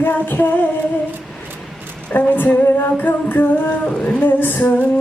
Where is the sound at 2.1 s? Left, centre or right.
Left.